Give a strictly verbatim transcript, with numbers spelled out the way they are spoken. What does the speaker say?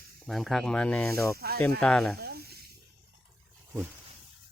มันคักมาแน่ดอกเต็มตาล่ะ อุ่น